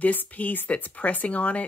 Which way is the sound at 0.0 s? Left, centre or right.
Left.